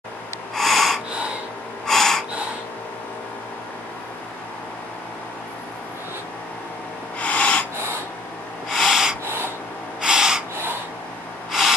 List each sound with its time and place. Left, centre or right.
0.6 s snort: centre
1.9 s gasp: centre
7.2 s snort: left
8.6 s snort: centre
10.0 s gasp: centre